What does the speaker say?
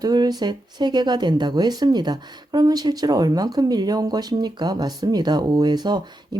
둘, 셋, 세 개가 된다고 했습니다. 그러면 실제로 얼만큼 밀려온 것입니까? 맞습니다. 5에서